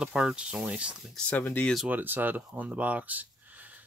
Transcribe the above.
The parts, only like 70 is what it said on the box.